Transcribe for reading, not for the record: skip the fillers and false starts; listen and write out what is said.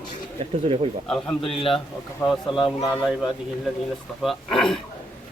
একটু জোরে কইবা। আলহামদুলিল্লাহ ওয়াকাফা ওয়া সালামুন আলা ইবাদিহি আল্লাযিনা ইসতাফা।